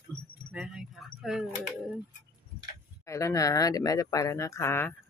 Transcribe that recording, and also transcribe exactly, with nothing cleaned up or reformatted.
แม่ให้ค่ะ เออ ไปแล้วนะ เดี๋ยวแม่จะไปแล้วนะคะ